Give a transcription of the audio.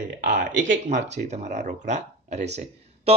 આ એક એક માર્ક છે એ તમારા રોકડા રહેશે. તો.